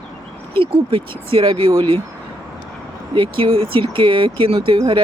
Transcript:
І купить ці равіолі, які тільки кинути в гарячу.